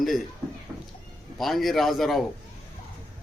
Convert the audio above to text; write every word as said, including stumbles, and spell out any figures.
నుండి పాంగి రాజారావు.